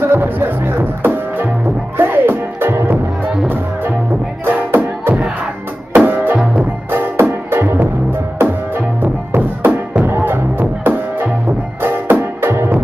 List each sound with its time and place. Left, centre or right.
0.0 s music: right
4.5 s music: right